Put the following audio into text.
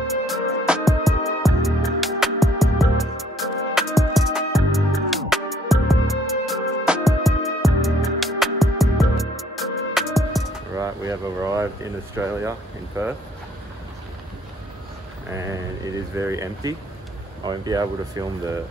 Right, we have arrived in Australia, in Perth, and it is very empty. I won't be able to film the